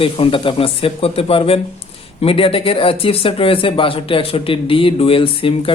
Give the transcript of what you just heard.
এই ফোনটাতে আপনারা সেভ করতে পারবেন। মিডিয়াটেকের চিপসেট রয়েছে 6261D, dual SIM card.